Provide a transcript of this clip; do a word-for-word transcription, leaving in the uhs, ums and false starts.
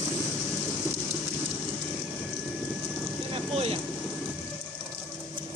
Se me apoya.